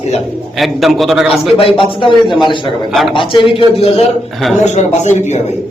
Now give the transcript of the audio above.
একদম কত টাকা লাগবে? আজকে ভাই বাচ্চা দাম দিয়ে দিলাম 250 টাকা ভাই। বাচ্চা বিক্রি হয় 2000, 1500 টাকা বাচ্চা বিক্রি হয় ভাই।